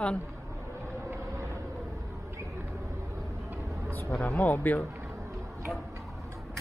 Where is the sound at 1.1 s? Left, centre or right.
Right.